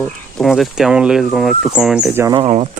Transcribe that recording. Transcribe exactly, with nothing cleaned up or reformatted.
তোমাদের কেমন লেগেছে তোমরা একটু কমেন্টে জানাও। আমার।